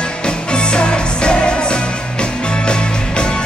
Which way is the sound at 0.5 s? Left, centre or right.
Left.